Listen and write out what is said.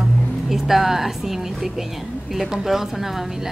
Y estaba así muy pequeña. Y le compramos una mamila.